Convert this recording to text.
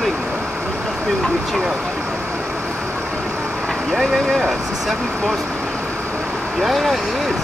We've just been reaching out to people. Yeah. It's the 7 floors. Yeah, it is.